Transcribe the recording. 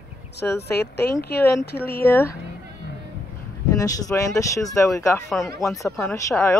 So say thank you, Auntie Leah. And then she's wearing the shoes that we got from Once Upon a Child.